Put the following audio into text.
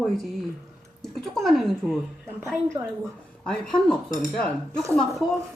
먹어야지. 이렇게 조그만 애는 줘. 난 파인 줄 알고. 아니, 파는 없어. 그러니까 조그맣고.